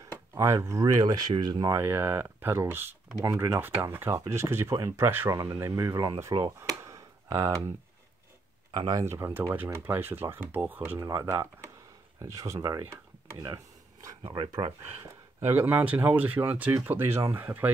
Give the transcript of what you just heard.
I had real issues with my pedals wandering off down the carpet just because you're putting pressure on them and they move along the floor. And I ended up having to wedge them in place with like a book or something like that. It just wasn't very, you know, not very pro. We've got the mounting holes if you wanted to put these on a